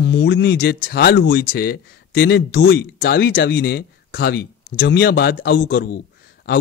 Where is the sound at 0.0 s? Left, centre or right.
Left.